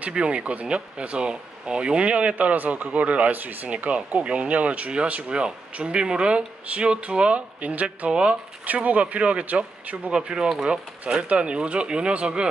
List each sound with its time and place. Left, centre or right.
0.0 s speech: right
8.1 s speech: centre
8.6 s speech: right